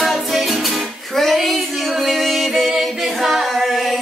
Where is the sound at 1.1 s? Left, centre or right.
Centre.